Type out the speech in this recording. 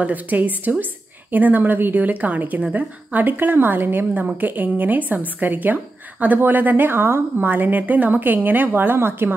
Of Taste Tours. ഇന്ന് നമ്മൾ വീഡിയോയിൽ കാണിക്കുന്നത് അടുക്കള മാലിന്യം നമുക്ക് എങ്ങനെ സംസ്കരിക്കാം, അതുപോലെ തന്നെ ആ മാലിന്യത്തെ നമുക്ക് എങ്ങനെ വളമാക്കി.